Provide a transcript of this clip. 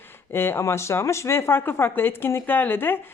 amaçlanmış ve farklı farklı etkinliklerle de.